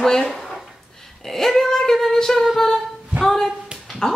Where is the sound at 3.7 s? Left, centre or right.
Right.